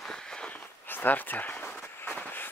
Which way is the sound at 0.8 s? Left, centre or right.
Left.